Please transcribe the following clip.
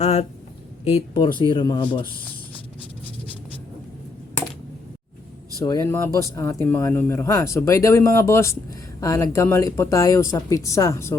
At 840 mga boss. So ayan mga boss ang ating mga numero ha. So by the way mga boss, nagkamali po tayo sa pizza. So